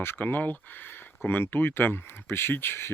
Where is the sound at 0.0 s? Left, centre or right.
Left.